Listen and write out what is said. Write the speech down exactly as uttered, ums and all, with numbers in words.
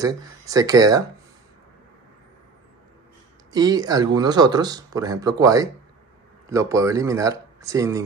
Se queda. Y algunos otros, por ejemplo Kwai, lo puedo eliminar sin ningún